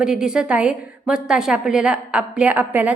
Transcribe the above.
दिसत आहे. मस्त अशा आपल्याला आपल्या आप्याला.